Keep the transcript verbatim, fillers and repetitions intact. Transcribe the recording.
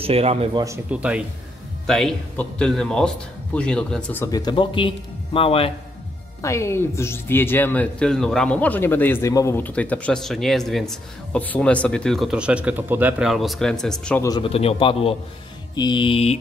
Ramy właśnie tutaj tej, pod tylny most. Później dokręcę sobie te boki małe. No i wjedziemy tylną ramą. Może nie będę je zdejmował, bo tutaj ta przestrzeń jest, więc odsunę sobie tylko troszeczkę to podeprę albo skręcę z przodu, żeby to nie opadło. I